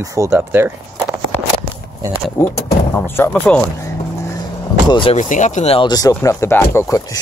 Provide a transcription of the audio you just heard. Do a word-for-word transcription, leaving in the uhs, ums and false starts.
Fold up there. And oop, almost dropped my phone. I'll close everything up and then I'll just open up the back real quick to